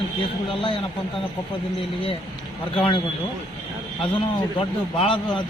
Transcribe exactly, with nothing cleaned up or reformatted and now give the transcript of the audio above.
ಕೇಸ್ಗಳೆಲ್ಲ ಏನಪ್ಪ ಅಂತಂದ್ರೆ ಕೊಪ್ಪಳದಿಂದ ಇಲ್ಲಿಗೆ ವರ್ಗಾವಣೆಗೊಂಡು ಅದನ್ನು ದೊಡ್ಡ ಭಾಳ.